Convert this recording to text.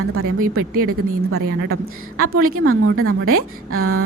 എന്ന് പറയുമ്പോൾ ഈ പെട്ടി എടുക്കുന്ന എന്ന് പറയാണ് കേട്ടോ. അപ്പോഴേക്കും അങ്ങോട്ട് നമ്മുടെ